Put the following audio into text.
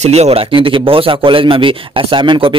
इसलिए हो रहा है क्योंकि देखिए बहुत सारा कॉलेज में भी असाइनमेंट कॉपी।